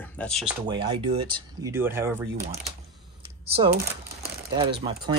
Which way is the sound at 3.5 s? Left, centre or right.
Right.